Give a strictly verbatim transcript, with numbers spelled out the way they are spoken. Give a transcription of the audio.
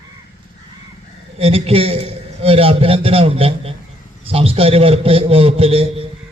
എനിക്ക് ഒരു അഭിനന്ദനമുണ്ട്. സാംസ്കാരിക വകുപ്പ് വകുപ്പിലെ.